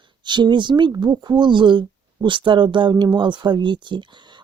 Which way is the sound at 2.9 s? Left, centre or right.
Right.